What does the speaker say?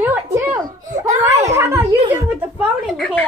Do it too. Hey, Riley, how about you do it with the phone in your hand?